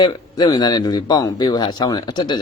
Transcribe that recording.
စိတ်ဝင်စားတဲ့လူတွေပေါအောင်ပေးဝဟာချောင်းတယ်အထက်တက်။